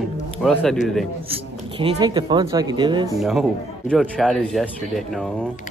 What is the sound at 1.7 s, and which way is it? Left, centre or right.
Speech, centre.